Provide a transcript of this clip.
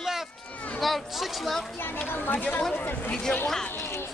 Left. About 6 left. You get one? You get one?